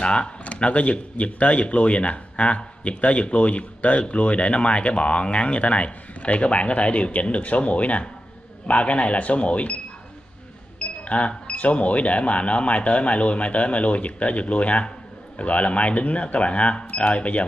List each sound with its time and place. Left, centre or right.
0.0 s speech: left
10.8 s speech: left